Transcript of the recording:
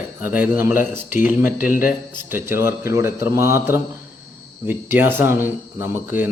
അതായത് നമ്മളെ steel മെറ്റലിന്റെ stretcher വർക്കിലൂടെ എത്രമാത്രം വ്യത്യാസമാണ് നമുക്ക്.